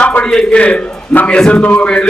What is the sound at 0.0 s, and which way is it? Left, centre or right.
A man's voice, left.